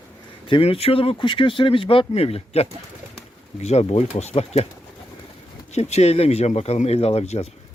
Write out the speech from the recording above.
Temin uçuyordu, bu kuş göstereyim hiç bakmıyor bile. Gel. Güzel boylu post bak gel. Kepçeyi ellemeyeceğim, bakalım elle alabileceğiz mi?